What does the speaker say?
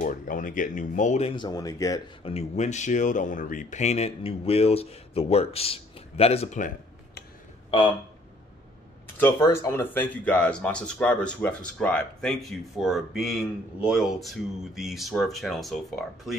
I want to get new moldings. I want to get a new windshield. I want to repaint it, new wheels, the works. That is a plan. So first, I want to thank you guys, my subscribers who have subscribed. Thank you for being loyal to the Swerv channel so far.